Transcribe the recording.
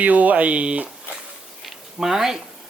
วิวไอ้ ไม้